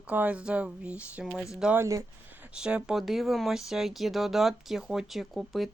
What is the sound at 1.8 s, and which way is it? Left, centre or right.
Speech, right.